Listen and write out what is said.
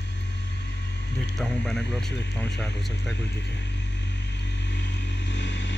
देखता हूँ बाइनोकुलर से देखता हूँ, शायद हो सकता है कुछ दिखे।